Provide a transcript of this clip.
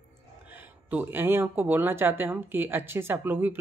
तो यही हमको बोलना चाहते हैं हम कि अच्छे से आप लोग भी।